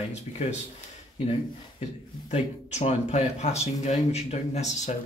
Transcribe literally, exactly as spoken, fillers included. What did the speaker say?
Is because, you know, it, they try and play a passing game, which you don't necessarily.